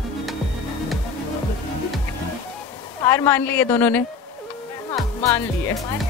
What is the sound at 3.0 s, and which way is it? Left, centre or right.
A woman's voice, centre.